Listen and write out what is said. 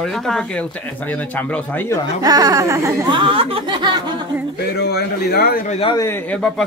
Ahorita porque usted está viendo chambrosa ahí, ¿no? Pero en realidad, él va a pasar.